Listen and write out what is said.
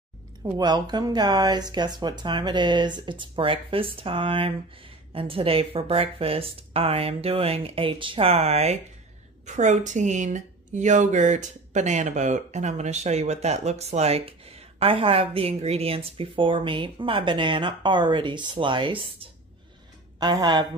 Welcome, guys. Guess what time it is? It's breakfast time. And today for breakfast, I am doing a chai protein yogurt banana boat. And I'm going to show you what that looks like. I have the ingredients before me. My banana already sliced. I have